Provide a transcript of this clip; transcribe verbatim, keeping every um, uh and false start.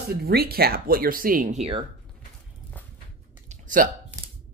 To recap what you're seeing here. So,